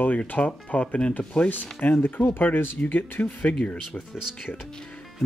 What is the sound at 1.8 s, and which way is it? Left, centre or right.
Speech, left.